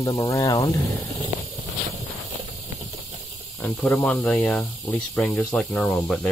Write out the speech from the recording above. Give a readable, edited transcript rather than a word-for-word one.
Them around and put them on the leaf spring just like normal, but